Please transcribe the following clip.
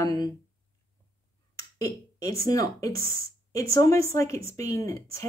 It's almost like it's been